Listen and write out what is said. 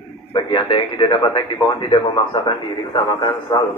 Bagi Anda yang tidak dapat naik, dimohon tidak memaksakan diri, utamakan selalu.